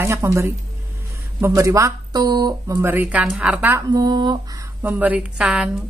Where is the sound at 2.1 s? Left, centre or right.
Right.